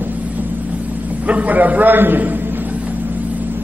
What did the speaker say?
Look what I bring you.